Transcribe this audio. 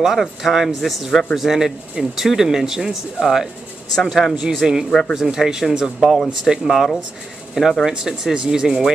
A lot of times this is represented in two dimensions, sometimes using representations of ball and stick models, in other instances using.